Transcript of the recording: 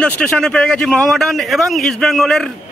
স্টেশনে পেয়ে গেছি মোহামেডান এবং ইস্টবেঙ্গলের।